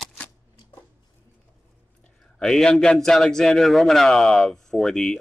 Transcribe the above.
A Young Guns Alexander Romanov for the